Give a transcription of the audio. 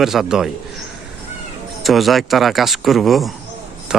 সাধ্য হয়। তো যাই তারা কাজ করব। তো।